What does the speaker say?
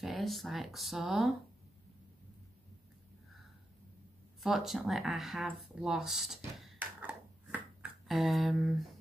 Face like so. Fortunately, I have lost